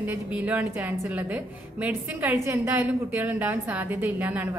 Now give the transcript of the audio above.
Below ആണ് chance ഉള്ളത്. Medicine കഴിച്ച് എന്തായാലും കുട്ടികൾ ഉണ്ടാവാൻ സാധ്യതയില്ല എന്നാണ്.